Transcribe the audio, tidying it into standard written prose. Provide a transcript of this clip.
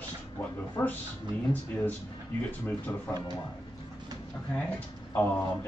What go first means is you get to move to the front of the line. Okay.